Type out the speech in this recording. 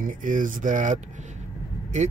Is that it